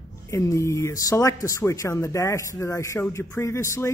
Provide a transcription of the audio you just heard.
In the Selecta switch on the dash that I showed you previously,